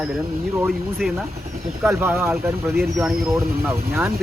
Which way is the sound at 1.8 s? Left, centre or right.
Centre.